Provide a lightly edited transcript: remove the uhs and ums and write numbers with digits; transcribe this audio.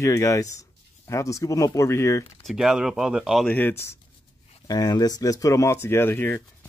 Here, guys, I have to scoop them up over here to gather up all the hits, and let's put them all together here.